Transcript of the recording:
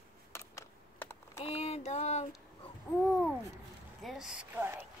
And, ooh, this guy.